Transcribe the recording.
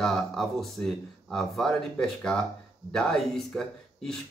A você a vara de pescar, da isca.